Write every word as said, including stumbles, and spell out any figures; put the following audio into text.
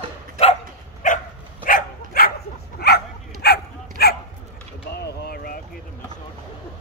The mile high Rocky, the missile.